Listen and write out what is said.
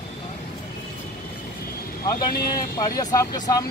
आदरणीय पारिया साहब के सामने।